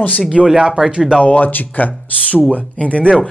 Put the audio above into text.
Conseguir olhar a partir da ótica sua, entendeu?